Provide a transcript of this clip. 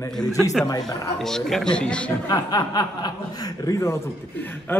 Regista, ma è bravo. È scarsissimo. Ridono tutti.